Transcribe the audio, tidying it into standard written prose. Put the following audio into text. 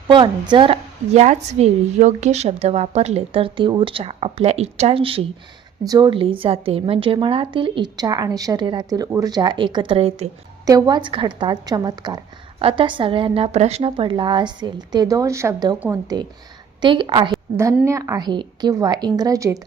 पण जर याच वेळी योग्य शब्द वापरले तर ती ऊर्जा आपल्या इच्छांशी जोडली जाते. म्हणजे मनातील इच्छा आणि शरीरातील ऊर्जा एकत्र येते, तेव्हाच घडतात चमत्कार. आता सगळ्यांना प्रश्न पडला असेल, ते दोन शब्द कोणते? ते आहे धन्य आहे किंवा इंग्रजीत.